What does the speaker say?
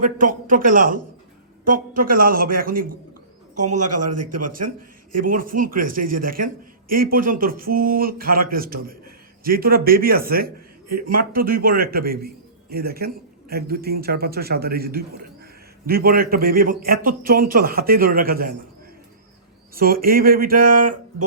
টকটকে লাল, টকটকে লাল হবে, এখনই কমলা কালার দেখতে পাচ্ছেন। এবং ওর ফুল ক্রেস্ট, এই যে দেখেন, এই পর্যন্ত ওর ফুল খাড়া ক্রেস্ট হবে। যেহেতু ওরা বেবি আছে, মাত্র 2 পরের একটা বেবি। এই দেখেন, 1 2 3 4 5 6 7 8, এই যে 2 পরের একটা বেবি, এবং এত চঞ্চল হাতেই ধরে রাখা যায় না। সো এই বেবিটা।